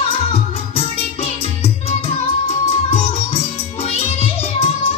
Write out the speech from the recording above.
துடிக்கின்றதா? உயிரில்.